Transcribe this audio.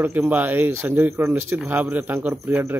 କିମ୍ବା ଏଇ ସଂଯୋଗୀକରଣ ନିଶ୍ଚିତ ଭାବରେ ତାଙ୍କର ପିରିୟଡ଼ରେ।